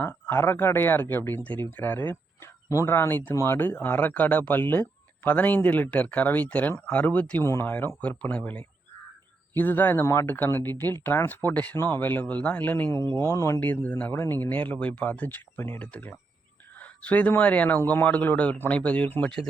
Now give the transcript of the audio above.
அறக்கடையாக இருக்குது அப்படின்னு தெரிவிக்கிறாரு. மூன்றாம் மாடு, அறக்கடை பல்லு, 15 லிட்டர் கறவை திறன், 63,000 விற்பனை விலை. இதுதான் இந்த மாட்டுக்கான டீட்டெயில். டிரான்ஸ்போர்ட்டேஷனும் அவைலபிள் தான். இல்லை நீங்கள் உங்கள் ஓன் வண்டி இருந்ததுன்னா கூட நீங்கள் நேரில் போய் பார்த்து செக் பண்ணி எடுத்துக்கலாம். ஸோ இது மாதிரியான உங்கள் மாடுகளோட விற்பனை பதிவு இருக்கும் பட்சத்தில்.